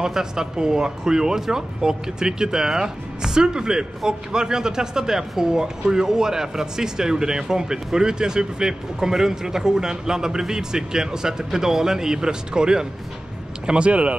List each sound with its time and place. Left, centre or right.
0.0 s speech: centre
13.7 s speech: right